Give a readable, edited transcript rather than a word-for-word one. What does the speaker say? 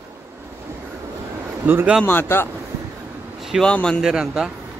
ದುರ್ಗಾ ಮಾತಾ ಶಿವ ಮಂದಿರ ಅಂತ.